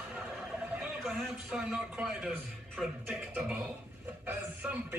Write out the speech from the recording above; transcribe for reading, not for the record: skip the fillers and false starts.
Well, perhaps I'm not quite as predictable as some people.